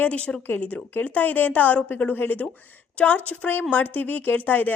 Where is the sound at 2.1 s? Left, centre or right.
Left.